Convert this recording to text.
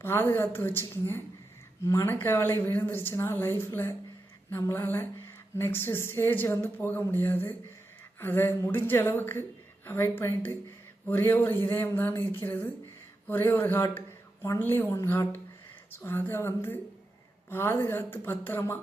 பாதுகாத்து வச்சுக்கோங்க. மனக்கவலை விழுந்துருச்சுன்னா லைஃப்பில் நம்மளால் நெக்ஸ்ட்டு ஸ்டேஜ் வந்து போக முடியாது. அதை முடிஞ்ச அளவுக்கு அவாய்ட் பண்ணிவிட்டு, ஒரே ஒரு இதயம் தான் இருக்கிறது, ஒரே ஒரு heart, only one heart. So அதை வந்து பாதுகாத்து பத்திரமா.